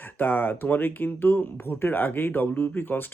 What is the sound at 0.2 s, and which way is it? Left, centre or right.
Speech, left.